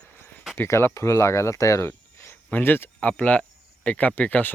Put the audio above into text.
पिकाला फुलं लागायला तयार होईल. म्हणजेच आपला एका पिकासोबत.